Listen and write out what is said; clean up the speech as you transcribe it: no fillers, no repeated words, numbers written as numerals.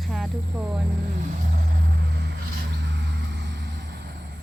ค่ะทุกคน